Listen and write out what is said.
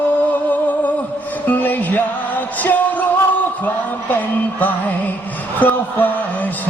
และอยากจะรู้ความเป็นไป เพราะว่า